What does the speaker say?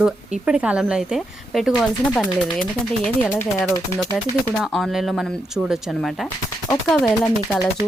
ఇప్పటి కాలంలో అయితే పెట్టుకోవాల్సిన పని లేదు. ఎందుకంటే ఏది ఎలా తయారవుతుందో ప్రతిదీ కూడా ఆన్లైన్లో మనం చూడొచ్చు అనమాట. ఒకవేళ మీకు అలా